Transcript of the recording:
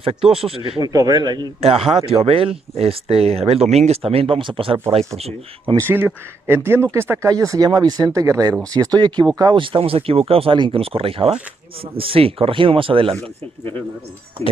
Afectuosos. El difunto Abel ahí. Ajá, tío Abel, Abel Domínguez también, vamos a pasar por ahí por su domicilio. Entiendo que esta calle se llama Vicente Guerrero. Si estoy equivocado, si estamos equivocados, alguien que nos corrija, ¿va? Sí, corregimos más adelante.